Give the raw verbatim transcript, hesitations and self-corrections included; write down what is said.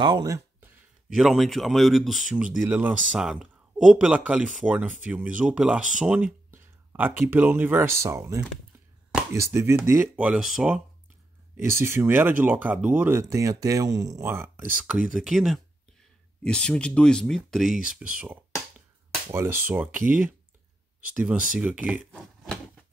Né? Geralmente a maioria dos filmes dele é lançado ou pela California Filmes ou pela Sony, aqui pela Universal, né? Esse D V D, olha só, esse filme era de locadora, tem até um, uma escrita aqui, né? Esse filme é de dois mil e três, pessoal. Olha só aqui, Steven Seagal aqui.